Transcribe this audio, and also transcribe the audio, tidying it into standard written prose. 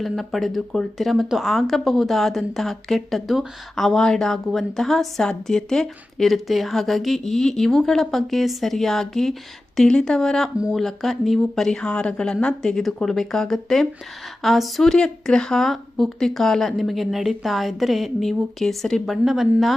ಪಡೆದುಕೊಳ್ತೀರ ಮತ್ತು ಆಗಬಹುದಾದಂತಹ ಕೆಟ್ಟದ್ದು ಅವಾಯ್ಡ್ ಆಗುವಂತಹ ಸಾಧ್ಯತೆ ಇರುತ್ತೆ. ಹಾಗಾಗಿ ಇವುಗಳ ಬಗ್ಗೆ ಸರಿಯಾಗಿ ತಿಳಿದವರ ಮೂಲಕ ನೀವು ಪರಿಹಾರಗಳನ್ನು ತೆಗೆದುಕೊಳ್ಬೇಕಾಗತ್ತೆ. ಸೂರ್ಯಗ್ರಹ ಭುಕ್ತಿಕಾಲ ನಿಮಗೆ ನಡೀತಾ ಇದ್ದರೆ ನೀವು ಕೇಸರಿ ಬಣ್ಣವನ್ನು.